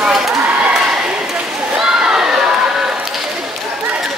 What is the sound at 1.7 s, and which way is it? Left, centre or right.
Crowd, centre.